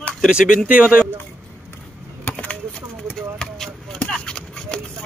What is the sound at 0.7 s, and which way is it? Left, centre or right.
Speech, right.